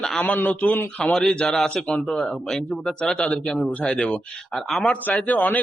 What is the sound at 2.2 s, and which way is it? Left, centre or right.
A man's voice, centre.